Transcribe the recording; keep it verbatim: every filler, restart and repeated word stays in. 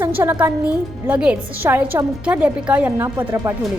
संचालकांनी लगेच शाळेच्या मुख्याध्यापिका यांना पत्र पाठवले.